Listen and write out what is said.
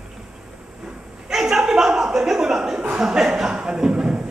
Exam के बाद बात करेंगे, कोई बात नहीं।